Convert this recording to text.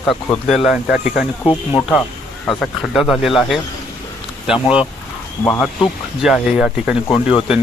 खोदलेला आहे आणि त्या ठिकाणी खूप मोठा असा खड्डा झालेला आहे. त्यामुळं वाहतूक जी आहे या ठिकाणी कोंडी होते.